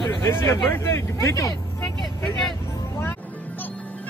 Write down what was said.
It's your birthday. Pick 'em. Pick it, pick it.